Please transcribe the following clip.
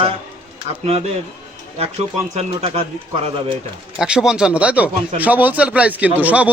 আপনাদের 155 টাকা করা যাবে এটা। 155, তাই তো? 155। সব হোলসেল প্রাইস কিন্তু, সব।